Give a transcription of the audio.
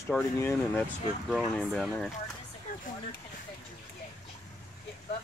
Starting in, and that's the growing end down there.